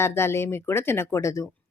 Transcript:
పదార్థాలు ఏమీ కూడా తినకూడదు.